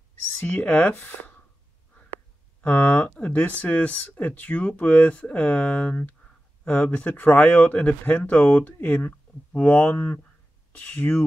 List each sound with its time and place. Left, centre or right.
0.4 s speech: left
2.6 s speech: left
9.9 s speech: left